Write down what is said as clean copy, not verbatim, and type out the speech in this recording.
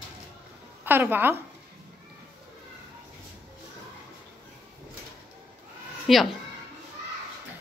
4. يلا.